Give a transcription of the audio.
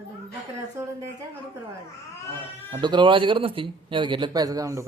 बकऱ्या सोडून द्यायच्या, डुकर वळायचं. डुकर वळायची गरज नसती, याला घेतलं पाहिजे का डुकर.